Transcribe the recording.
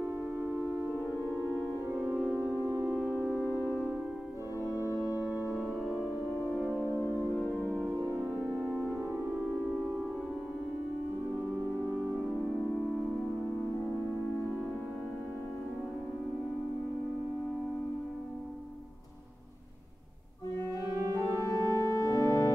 (no speech)